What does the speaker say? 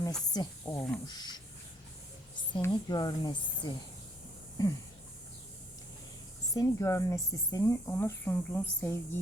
Görmesi olmuş. Seni görmesi. Seni görmesi, senin ona sunduğun sevgiyi.